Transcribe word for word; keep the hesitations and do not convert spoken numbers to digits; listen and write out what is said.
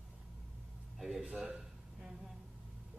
Have you observed? Mm-hmm.